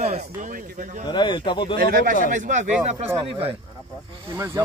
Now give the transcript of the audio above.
Pera aí, ele tá voltando. Ele vai baixar mais uma vez, na próxima ele vai. Tem mais.